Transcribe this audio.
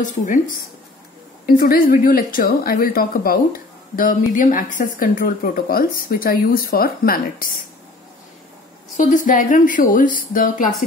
Students, in today's video lecture, I will talk about the medium access control protocols which are used for MANETs. So this diagram shows the classical